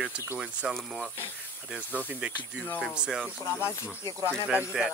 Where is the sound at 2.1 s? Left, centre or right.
Centre.